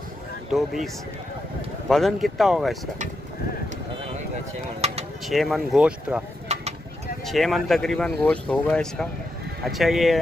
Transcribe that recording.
220। वज़न कितना होगा इसका? 6 मन गोश्त का, 6 मन तकरीबन गोश्त होगा इसका। अच्छा, ये।